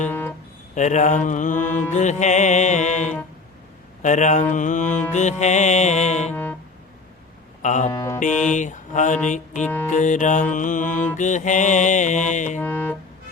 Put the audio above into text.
رنگ ہے، رنگ ہے۔ آپے ہر اک رنگ ہے۔